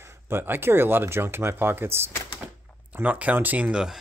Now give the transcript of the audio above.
But I carry a lot of junk in my pockets. I'm not counting the